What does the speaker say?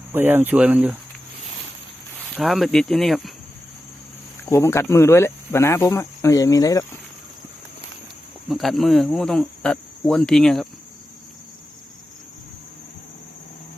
พยายามช่วยมันอยู่ ขาไปติดอยู่นี่ครับ กลัวมันกัดมือด้วยแหละปัญหาผมอะไม่ใช่มีอะไรหรอก มันกัดมือผมก็ต้องตัดอวนทิ้งอะครับ